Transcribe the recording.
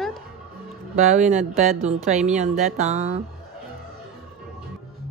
Bah oui, not bad, don't try me on that, hein.